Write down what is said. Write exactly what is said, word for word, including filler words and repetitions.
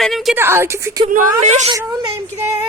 Benimki de Akif iki bin on beş. Abone olun benimki de.